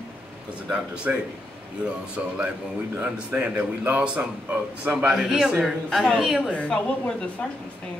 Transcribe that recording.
Because the doctor saved you. You know, so like when we understand that we lost somebody that's serious. A healer. So what were the circumstances?